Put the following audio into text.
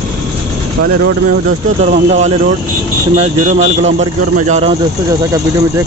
वाले रोड में हूँ दोस्तों। दरभंगा वाले रोड से मैं 0 माइल गोलंबर की ओर मैं जा रहा हूँ दोस्तों, जैसा कि वीडियो में देख।